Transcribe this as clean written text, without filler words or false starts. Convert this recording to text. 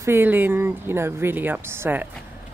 Feeling, you know, really upset.